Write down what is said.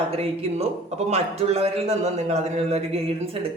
ആഗ്രഹിക്കുന്നു. അപ്പോൾ മറ്റുള്ളവരിൽ നിന്ന് നിങ്ങൾ അതിനുള്ളൊരു ഗൈഡൻസ് എടുക്കുക.